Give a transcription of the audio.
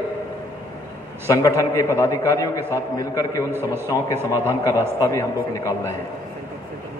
संगठन के पदाधिकारियों के साथ मिलकर के उन समस्याओं के समाधान का रास्ता भी हम लोग निकाल रहे हैं।